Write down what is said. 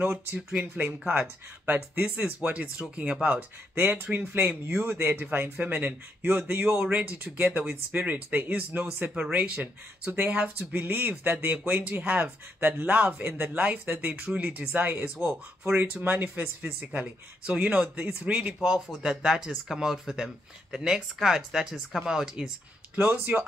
No twin flame card, but this is what it's talking about. Their twin flame, you, their divine feminine, you're already together with spirit. There is no separation. So they have to believe that they're going to have that love and the life that they truly desire as well for it to manifest physically. So, you know, it's really powerful that that has come out for them. The next card that has come out is close your